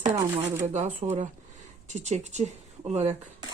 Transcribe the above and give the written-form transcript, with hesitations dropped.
Seram vardı ve daha sonra çiçekçi olarak.